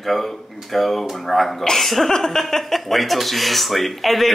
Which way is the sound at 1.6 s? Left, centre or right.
Centre.